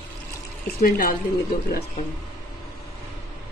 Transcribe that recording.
इसमें डाल देंगे 2 गिलास पानी।